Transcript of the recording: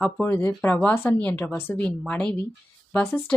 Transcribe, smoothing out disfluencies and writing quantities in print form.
அப்பொழுது பிரவாசன் என்ற வசுவின் மனைவி வசிஷ்ட.